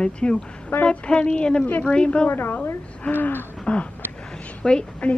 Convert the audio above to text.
Too. My penny in a rainbow. $54. Oh my gosh. Wait, I need.